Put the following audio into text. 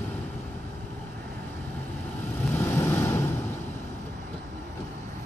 (no speech)